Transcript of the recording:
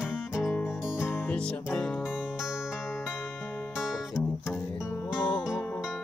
Bésame, porque te quiero.